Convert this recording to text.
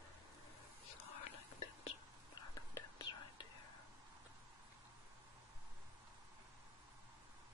So Arlington's right here.